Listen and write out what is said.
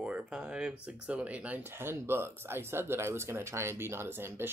4, 5, 6, 7, 8, 9, 10 books. I said that I was going to try and be not as ambitious.